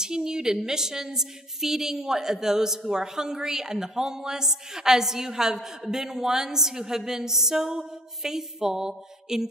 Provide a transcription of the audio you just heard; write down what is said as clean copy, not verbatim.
Continued in missions, feeding those who are hungry and the homeless, as you have been ones who have been so faithful in